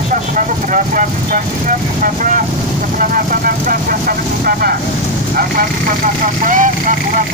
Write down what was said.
Kita selalu berhati-hati dan ingat kepada keselamatan Anda yang paling utama. Hati-hati nasabah, kurang.